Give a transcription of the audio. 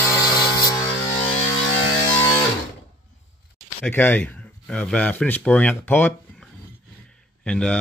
Okay, I've finished boring out the pipe, and